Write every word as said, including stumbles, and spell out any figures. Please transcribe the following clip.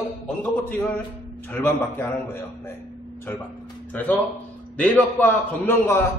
언더코팅을 절반밖에 안 한 거예요. 네, 절반. 그래서 내벽과 겉면과.